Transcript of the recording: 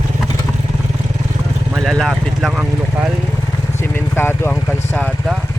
Malalapit lang ang lokal, simentado ang kalsada.